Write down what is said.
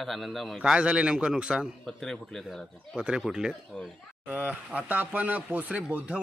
आनंदामुळे. काय झाले नेमकं नुकसान? पत्रे फुटले घराचे. पत्रे फुटले. होय. आता आपण पोसरे बौद्ध.